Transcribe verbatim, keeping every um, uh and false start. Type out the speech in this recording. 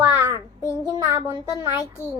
วางปีนขึ้นมาบนต้นไม้กิ่ง